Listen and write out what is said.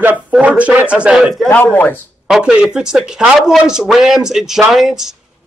Got 4 chances at it. Cowboys. Okay, if it's the Cowboys, Rams, and Giants,